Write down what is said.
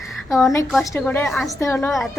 অনেক কষ্ট করে আসতে হলো, এত।